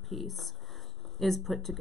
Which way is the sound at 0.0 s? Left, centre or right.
Centre.